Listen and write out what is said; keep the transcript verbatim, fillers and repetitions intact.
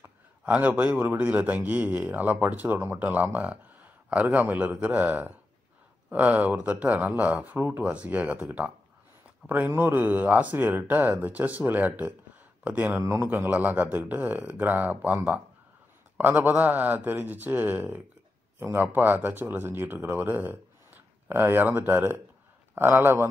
அங்கே போய் ஒரு விடுதியில் தங்கி நல்லா படித்ததோடு மட்டும் இல்லாமல் அருகாமையில் இருக்கிற ஒருத்தர்கிட்ட நல்லா ஃப்ளூட் வாசிக்க கற்றுக்கிட்டான். அப்புறம் இன்னொரு ஆசிரியர்கிட்ட இந்த செஸ் விளையாட்டு பற்றியான நுணுக்கங்களெல்லாம் கற்றுக்கிட்டு கிரா வந்தான். வந்தப்போ தான் தெரிஞ்சிச்சு, இவங்க அப்பா தச்சு வேலை செஞ்சுக்கிட்டு இருக்கிறவர் இறந்துட்டார். அதனால் வந்து.